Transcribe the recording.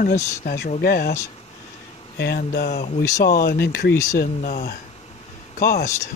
Furnace, natural gas, and we saw an increase in cost.